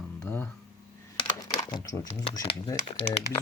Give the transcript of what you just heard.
Anda kontrolcümüz bu şekilde. Biz